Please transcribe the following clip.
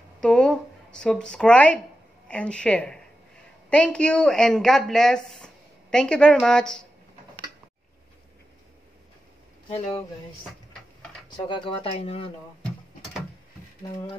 To subscribe and share. Thank you and God bless. Thank you very much. Hello guys. So gagawa tayo ng.